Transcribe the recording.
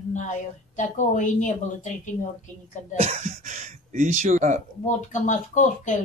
Знаю. Такого и не было, три семерки никогда. Еще. Водка московская.